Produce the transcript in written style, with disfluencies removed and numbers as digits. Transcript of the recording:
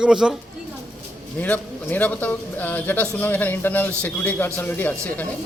Sir? নিরাপত্তা যেটা শুনলাম, এখানে internal security guards already আছে এখানে।